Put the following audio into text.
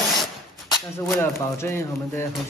但是为了保证我们的红。